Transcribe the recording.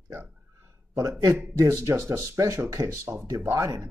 Yeah, but it is just a special case of dividing.